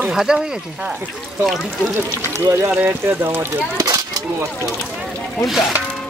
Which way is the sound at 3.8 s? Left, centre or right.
Right.